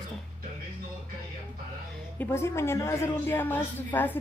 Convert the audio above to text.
Y pues sí, mañana va a ser un día más fácil.